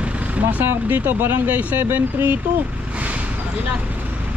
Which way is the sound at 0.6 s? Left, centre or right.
Right.